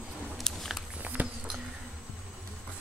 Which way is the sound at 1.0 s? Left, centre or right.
Right.